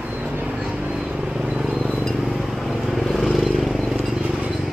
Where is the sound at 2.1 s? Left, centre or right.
Centre.